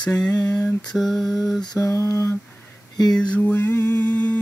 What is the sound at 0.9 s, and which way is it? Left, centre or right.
Mantra, centre.